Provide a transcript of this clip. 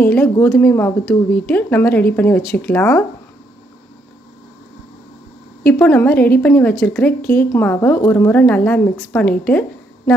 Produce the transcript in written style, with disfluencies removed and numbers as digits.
மேலே கோதுமை மாவு தூவிட்டு நம்ம ரெடி பண்ணி வச்சுக்கலாம். இப்போ நம்ம ரெடி பண்ணி வச்சுருக்கிற கேக் மாவை ஒரு முறை நல்லா மிக்ஸ் பண்ணிவிட்டு.